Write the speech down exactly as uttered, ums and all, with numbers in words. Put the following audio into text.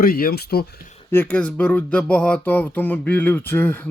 Підприємство якесь беруть, де багато автомобілів, чи.